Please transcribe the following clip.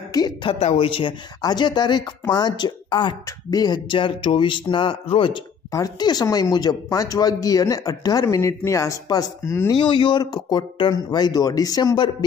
નક્કી થતા હોય છે. આજે તારીખ 5/8/2024ના રોજ ભારતીય સમય મુજબ 5 વાગ્યે અને 18 મિનિટની આસપાસ New York cotton વાયદો ડિસેમ્બર.